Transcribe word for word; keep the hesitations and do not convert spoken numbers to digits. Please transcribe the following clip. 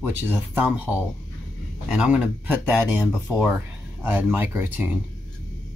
Which is a thumb hole, and I'm gonna put that in before I microtune.